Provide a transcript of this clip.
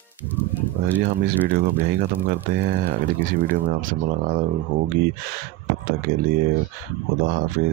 जी हम इस वीडियो को यहीं ख़त्म करते हैं। अगली किसी वीडियो में आपसे मुलाकात होगी, तब तक के लिए खुदा हाफिज़।